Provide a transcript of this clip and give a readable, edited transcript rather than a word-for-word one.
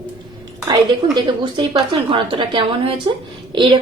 আর এই দেখুন, দেখে বুঝতেই পারছেন ঘনত্বটা কেমন হয়েছে।